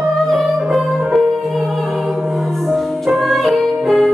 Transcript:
Drying their wings, drying their